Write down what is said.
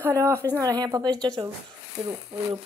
Cut off. It's not a hand puppet. It's just a little.